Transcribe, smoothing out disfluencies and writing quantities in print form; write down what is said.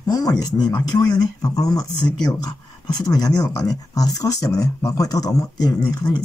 主にですね、教員をね、このまま続けようか、それともやめようかね、少しでもね、こういったことを思っているね、方に。